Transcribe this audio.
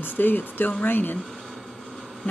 See, it's still raining.